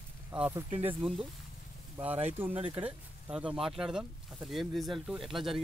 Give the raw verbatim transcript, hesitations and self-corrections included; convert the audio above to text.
Fifteen days ముందు. ఆ రైతు ఉన్నాడు ఇక్కడే, తనతో మాట్లాడదాం అసలు ఏం రిజల్ట్ ఎట్లా జరిగింది.